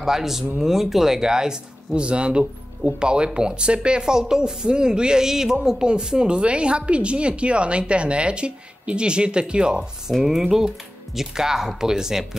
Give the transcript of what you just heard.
Trabalhos muito legais usando o PowerPoint. CP, faltou o fundo, e aí, vamos pôr um fundo? Vem rapidinho aqui, ó, na internet e digita aqui, ó, fundo de carro, por exemplo.